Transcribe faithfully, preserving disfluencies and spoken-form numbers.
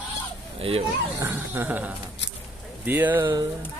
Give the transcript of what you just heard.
Ayo. Dia.